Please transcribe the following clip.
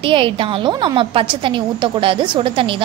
ஆயிட்டாலும் நம்ம பச்சை தண்ணி ஊற்றக்கூடாது, சுடு தண்ணி தான்.